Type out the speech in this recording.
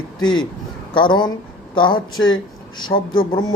ব্যক্তি, কারণ তা হচ্ছে শব্দ ব্রহ্ম।